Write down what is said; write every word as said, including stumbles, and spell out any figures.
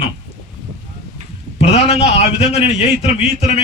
ప్రధానంగా ఆ విధంగా నేను ఏ ఇత్తనం ఈ ఇత్తనమే.